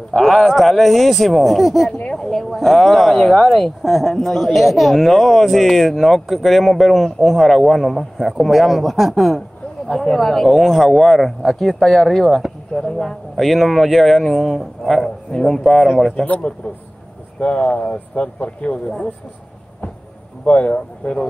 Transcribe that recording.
Ah, está lejísimo. Está lejos. Ah. No va a llegar ahí. No llega. No, si no queríamos ver un jaraguá nomás. ¿Cómo llama? O un jaguar. Aquí está allá arriba. Allí no nos llega ya ningún pájaro a molestar. Kilómetros está el parqueo de buses. Vaya, pero.